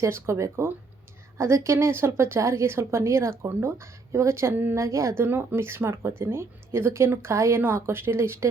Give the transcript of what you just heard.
ಸೇರಿಸ್ಕೋಬೇಕು. ಅದಕ್ಕೇ ಸ್ವಲ್ಪ ಜಾರಿಗೆ ಸ್ವಲ್ಪ ನೀರು ಹಾಕ್ಕೊಂಡು ಇವಾಗ ಚೆನ್ನಾಗಿ ಅದನ್ನು ಮಿಕ್ಸ್ ಮಾಡ್ಕೋತೀನಿ. ಇದಕ್ಕೇನು ಕಾಯೇನು ಹಾಕೋಷ್ಟಿಲ್ಲ, ಇಷ್ಟೇ.